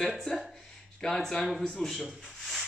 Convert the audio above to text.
Setzen. Ist gar nicht so einfach wie es ausschaut.